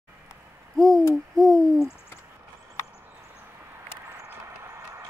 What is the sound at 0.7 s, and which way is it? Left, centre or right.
Owl, centre.